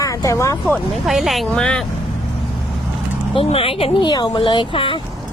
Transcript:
แต่ว่าฝนไม่ค่อยแรงมาก ต้นไม้ฉันเหี่ยวหมดเลยค่ะ